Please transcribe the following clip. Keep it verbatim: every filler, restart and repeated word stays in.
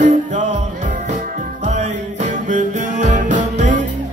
Darling, the things you've been doing to me.